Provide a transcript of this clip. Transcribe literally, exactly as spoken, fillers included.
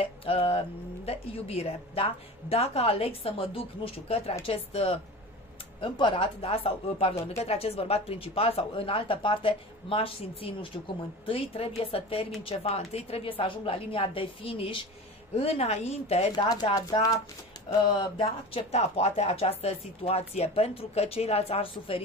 de iubire, da? Dacă aleg să mă duc, nu știu, către acest împărat, da? Sau, pardon, către acest bărbat principal sau în altă parte, m-aș simți nu știu cum. Întâi trebuie să termin ceva, întâi trebuie să ajung la linia de finish înainte, da, de a da, de a accepta poate această situație, pentru că ceilalți ar suferi.